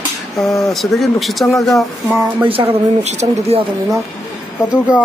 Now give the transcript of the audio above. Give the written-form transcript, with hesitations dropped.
ꯁꯤꯗꯒꯤ ꯅꯨꯡꯁꯤꯠ ꯆꯪꯉꯒ ꯃꯥ ꯃꯩ ꯆꯥꯒꯗꯕꯅꯤ, ꯅꯨꯡꯁꯤꯠ ꯆꯪꯗꯗꯤ ꯌꯥꯗꯕꯅꯤꯅ꯫ ꯑꯗꯨꯒ।